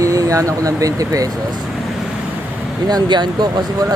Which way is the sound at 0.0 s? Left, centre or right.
Right.